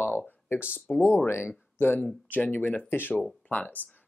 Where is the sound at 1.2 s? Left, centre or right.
Left.